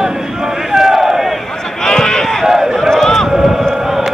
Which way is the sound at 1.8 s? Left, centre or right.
Left.